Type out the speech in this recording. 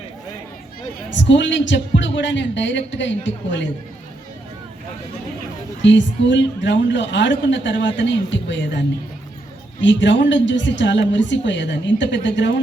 School నుంచి ఎప్పుడు కూడా నేను డైరెక్ట్గా ఇంటికి పోలేదు. ఈ స్కూల్ గ్రౌండ్లో ఆడుకున్న తర్వాతనే ఇంటికి పోయేదాన్ని. ఈ గ్రౌండ్ని చూసి చాలా మురిసిపోయేదాన్ని. ఇంత పెద్ద గ్రౌండ్.